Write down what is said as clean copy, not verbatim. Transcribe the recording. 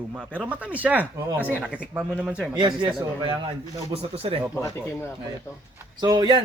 Pero matamis siya. Oo. Kasi nakitikman mo naman, sir. Matamis talaga. Yes, oh, kaya nga, naubos na to, sir, eh. Opo, Makatikim nga ako nito. So, yan.